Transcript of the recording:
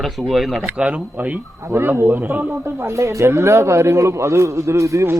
സുഖമായി നടക്കാനും ആയി, വെള്ളം പോകാനും ആയി. എല്ലാ കാര്യങ്ങളും അത് ഇതിൽ.